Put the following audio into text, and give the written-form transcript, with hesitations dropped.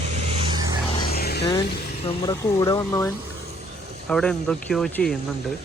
And നമ്മുടെ കൂടെ വന്നവൻ അവിടെ എന്തൊക്കെയോ ചെയ്യുന്നുണ്ട്.